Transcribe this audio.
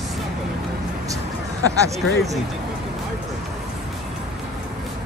That's crazy.